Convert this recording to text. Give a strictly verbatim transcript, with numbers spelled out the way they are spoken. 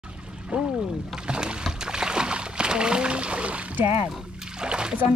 Ooh. Oh, Dad. It's on.